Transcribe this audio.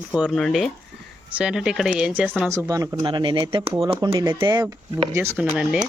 4 నుండి. సో ఏంటంటే ఇక్కడ ఏం చేస్తున్నావు సుబ్బు అనుకున్నారా? నేనైతే పూల కుండీలు అయితే బుక్ చేసుకున్నానండి.